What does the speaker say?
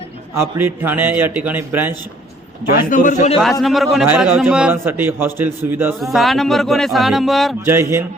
आपली ठाणे या ठिकाणी ब्रँच जॉईन करू शकता. 5 नंबर कोण आहे? 5 बाहेरगावच्या नंबर. मुलांसाठी हॉस्टेल सुविधा सुद्धा 6 नंबर कोण आहे? 6 नंबर. जय हिंद.